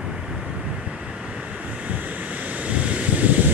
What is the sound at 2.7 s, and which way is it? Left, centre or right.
Vehicle, right.